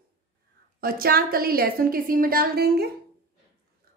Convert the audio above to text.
और 4 कली लहसुन के इसी में डाल देंगे।